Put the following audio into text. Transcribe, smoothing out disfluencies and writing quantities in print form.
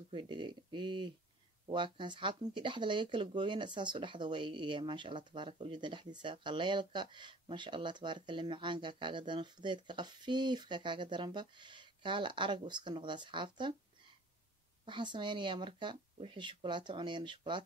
Dhigay waa kan, asxaabta. Markii dhexda laga kala gooyana saasuu dhexda waa iga, maasha Allah tabaaraka. Ujeeda dhexdiisa qaleelka, maasha Allah tabaaraka, la macaanka kaaga daran, fudeedka khafiifka kaaga daranba, kaala arag uu iska noqda, asxaabta. Waxaan sameynayaa marka wixii shukulaato cunayana shukulaato.